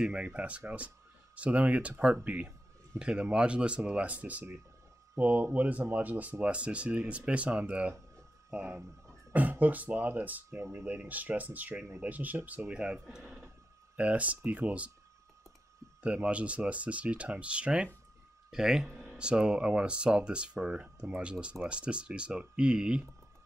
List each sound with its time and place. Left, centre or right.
0.0 s speech: centre
13.0 s speech: centre
13.9 s speech: centre
16.0 s speech: centre